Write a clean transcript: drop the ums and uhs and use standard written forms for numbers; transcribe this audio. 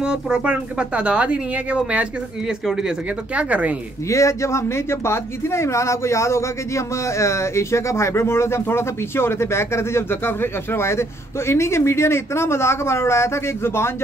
Proper उनके पास तादाद ही नहीं है कि वो मैच के लिए सिक्योरिटी दे सके, तो क्या कर रहे हैं ये? ये जब हमने जब बात की थी ना इमरान, आपको याद होगा कि जी हम Asia cup hybrid model से हम थोड़ा सा पीछे हो रहे थे, बैक कर रहे थे जब ज़का अशरफ आए थे, तो इन्हीं के मीडिया ने इतना मजाक उड़ाया था कि एक जुबान।